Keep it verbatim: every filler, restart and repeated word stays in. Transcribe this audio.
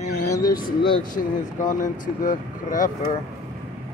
And their selection has gone into the crapper.